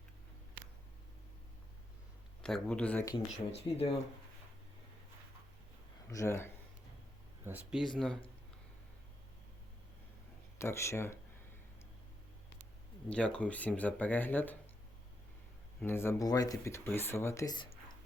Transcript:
Так, буду закінчувати відео. Вже у нас пізно. Так що дякую всім за перегляд. Не забувайте підписуватись.